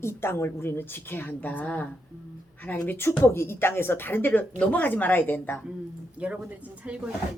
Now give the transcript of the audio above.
이 땅을 우리는 지켜야 한다. 하나님의 축복이 이 땅에서 다른 데로 넘어가지 말아야 된다. 여러분들 지금 살고 있는.